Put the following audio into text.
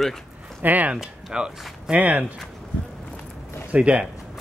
Rick. And Alex. And say Dad.